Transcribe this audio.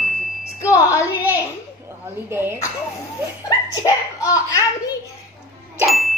School or holiday? Holiday. Chef or army? Chef.